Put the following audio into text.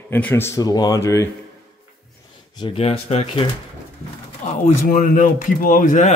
Entrance to the laundry. Is there gas back here? I always want to know. People always ask.